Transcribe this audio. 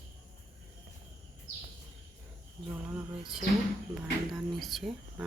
ঝোলানো রয়েছে বারান্দার নিচে।